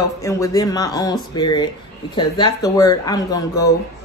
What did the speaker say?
And within my own spirit, because that's the word I'm going to go.